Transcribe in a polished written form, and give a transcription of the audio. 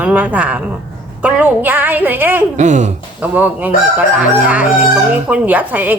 มันมาถาม ก็ลูกยายเลยเอง เออ ก็บอกอย่างนี้ก็หลานยายก็มีคนเดียวใส่เอง